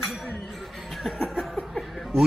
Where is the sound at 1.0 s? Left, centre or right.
Centre.